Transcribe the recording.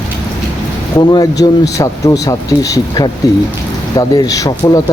কোনো একজন ছাত্র ছাত্রী শিক্ষার্থী তাদের সফলতা।